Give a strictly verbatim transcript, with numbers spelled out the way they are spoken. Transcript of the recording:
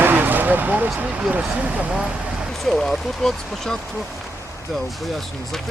Вирізування порослі і розсівка на все. А тут от спочатку це пояснюю.